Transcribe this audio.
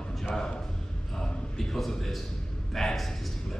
In jail because of this bad statistical.